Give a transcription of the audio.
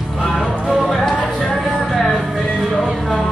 Már október se nem ez még jobbnál.